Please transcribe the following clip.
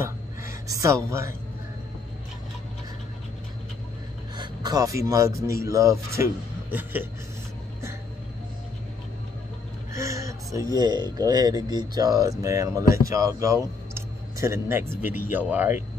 So what? Coffee mugs need love too. So yeah, go ahead and get y'all's, man. I'm gonna let y'all go to the next video, all right?